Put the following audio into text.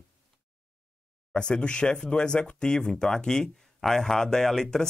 Vai ser do chefe do executivo. Então aqui a errada é a letra